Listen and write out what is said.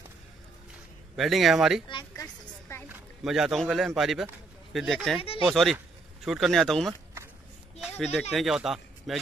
Wedding है हमारी। मैं जाता हूँ पहले एम्पायरी पे, फिर देखते हैं। ओ सॉरी, शूट करने आता हूँ मैं, फिर देखते हैं क्या होता। मैं।